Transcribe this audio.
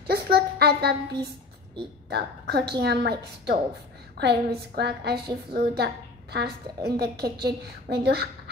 Just look at that beast eat up cooking on my stove, cried Miss Gluck as she flew past in the kitchen window.